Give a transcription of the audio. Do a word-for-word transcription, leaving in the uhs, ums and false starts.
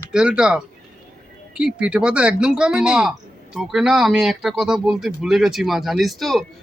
তেলটা কি পেটে পাতা একদম কমেনি? মা, তোকে না আমি একটা কথা বলতে ভুলে গেছি মা, জানিস তো?